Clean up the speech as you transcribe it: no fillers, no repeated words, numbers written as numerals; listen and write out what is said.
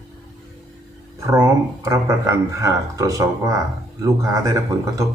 พร้อมรับประกันหากตรวจสอบว่าลูกค้าได้รับผลกระทบ